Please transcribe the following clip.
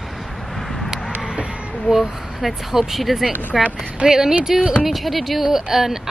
Whoa, let's hope she doesn't grab. Okay, let me try to do an